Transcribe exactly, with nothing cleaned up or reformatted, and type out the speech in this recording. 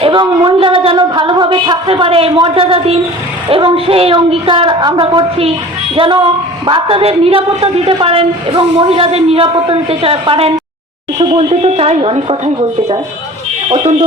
এবং মহিলারা যেন ভালোভাবে থাকতে পারে, এই মর্যাদা দিন এবং সেই অঙ্গীকার আমরা করছি যেন বাচ্চাদের নিরাপত্তা দিতে পারেন এবং মহিলাদের নিরাপত্তা দিতে চা- পারেন। কিছু বলতে তো চাই, অনেক কথাই বলতে চাই। অত্যন্ত।